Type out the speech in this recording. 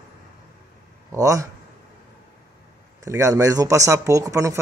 Ó. Tá ligado? Mas eu vou passar pouco pra não